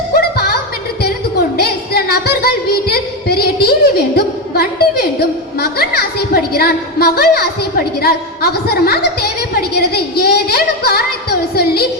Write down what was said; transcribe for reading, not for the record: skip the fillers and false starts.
கூட பாவம் என்று தெரிந்து கொண்டே சில நபர்கள் வீட்டில் பெரிய டிவி வேண்டும், வண்டி வேண்டும், மகன் ஆசைப்படுகிறான், மகள் ஆசைப்படுகிறாள், அவசரமாக தேவைப்படுகிறது, ஏதேனும் காரணத்தை சொல்லி.